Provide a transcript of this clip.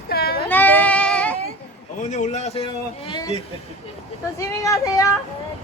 네. 어머니 올라가세요. 예. 조심히 가세요.